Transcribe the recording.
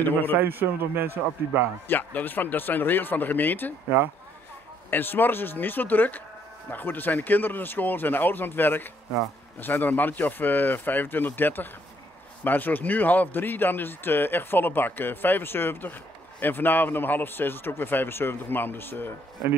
Er met 75 mensen op die baan. Ja, dat zijn de regels van de gemeente. Ja. En 's morgens is het niet zo druk. Maar goed, er zijn de kinderen naar school, zijn de ouders aan het werk. Ja. Dan zijn er een mannetje of 25, 30. Maar zoals nu 2:30, dan is het echt volle bak. 75. En vanavond om 5:30 is het ook weer 75 man. Dus. En